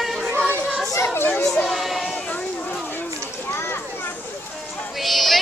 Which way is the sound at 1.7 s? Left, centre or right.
Centre.